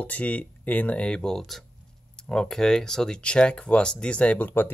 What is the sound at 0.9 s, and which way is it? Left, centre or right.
Speech, centre.